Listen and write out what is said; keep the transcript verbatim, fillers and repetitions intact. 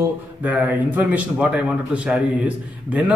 The information what I wanted to share is when.